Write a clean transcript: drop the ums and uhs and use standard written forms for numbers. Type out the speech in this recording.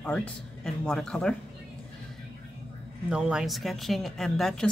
art and watercolor. No line sketching, and that just